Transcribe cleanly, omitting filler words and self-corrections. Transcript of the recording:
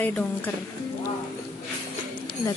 Dongker.